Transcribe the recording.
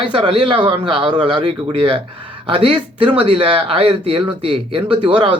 ஆயிஷா ரலியல்லாஹு அன்ஹா அவர்கள் அறிவிக்கக்கூடிய ஹதீஸ் திருமதியில் 1781வது.